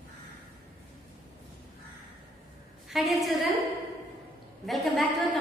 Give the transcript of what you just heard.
Hi dear children, welcome back to our